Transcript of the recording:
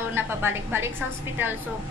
Napabalik-balik sa hospital. So,